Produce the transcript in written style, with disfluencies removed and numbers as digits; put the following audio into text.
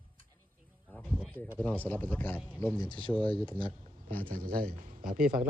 เอาโอเคครับพี่น้องสำหรับบรรยากาศร่มเย็นช่วยๆอยู่ตำหนักพระอาจารย์ชัยฝากพี่ฝาก